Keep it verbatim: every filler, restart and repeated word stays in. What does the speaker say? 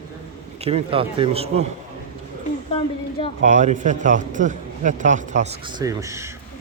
Kimin tahtıymış bu? Sultan birinci. Arife tahtı ve taht askısıymış.